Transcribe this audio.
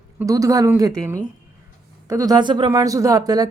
दूध घालून घेते मी. तर दुधाचं प्रमाणसुद्धा आपल्याला.